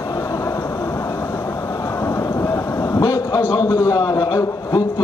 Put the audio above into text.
Net als andere jaren, ook dit keer.